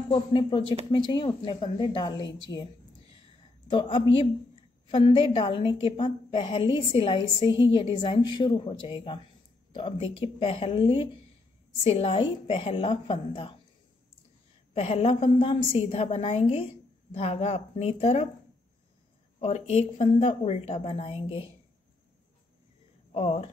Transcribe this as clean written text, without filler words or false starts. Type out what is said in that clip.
आपको अपने प्रोजेक्ट में चाहिए उतने फंदे डाल लीजिए। तो अब ये फंदे डालने के बाद पहली सिलाई से ही ये डिज़ाइन शुरू हो जाएगा। तो अब देखिए, पहली सिलाई पहला फंदा, पहला फंदा हम सीधा बनाएंगे, धागा अपनी तरफ, और एक फंदा उल्टा बनाएंगे और।